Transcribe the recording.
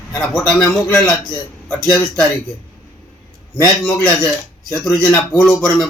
એના ફોટા મેં મોકલેલા જ છે. 28 તારીખે મેં જ મોકલ્યા છે. શેત્રુંજીના પુલ ઉપર મેં.